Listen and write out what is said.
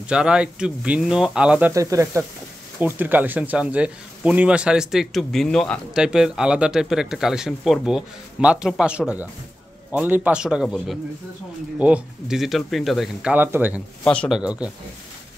যারা একটু ভিন্ন আলাদা টাইপের একটা কুর্তির কালেকশন চান, যে পূর্ণিমা শাড়িতে একটু ভিন্ন টাইপের আলাদা টাইপের একটা কালেকশন পরবো, মাত্র 500 টাকা, অনলি 500 টাকা পড়বে। ও ডিজিটাল প্রিন্টটা দেখেন, কালারটা দেখেন, 500 টাকা। ওকে।